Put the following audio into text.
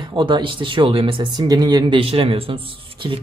O da işte şey oluyor, mesela simgenin yerini değiştiremiyorsunuz. Kilit.